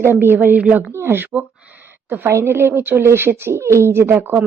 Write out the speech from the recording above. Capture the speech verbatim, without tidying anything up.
বিয়ে বাড়ির ব্লগ নিয়ে আসবো। তো ফাইনালি আমি চলে এসেছি। এই যে দেখো।